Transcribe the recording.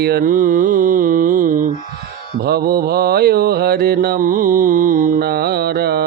ভবভয়হরিণম।